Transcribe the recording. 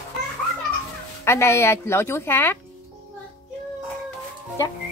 Ở đây lỗ chuối khác. Chắc.